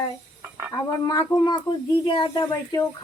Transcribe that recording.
আবার মাখো মাখো জিরে আদা বাইটেও।